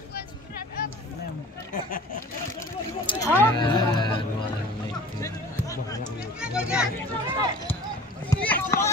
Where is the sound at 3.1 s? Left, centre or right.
Centre.